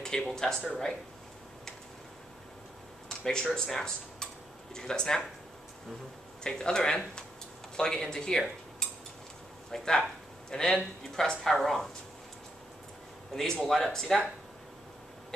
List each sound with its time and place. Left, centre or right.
0.0 s speech: centre
3.1 s a sound: centre
3.5 s speech: centre
6.4 s speech: centre
13.3 s speech: centre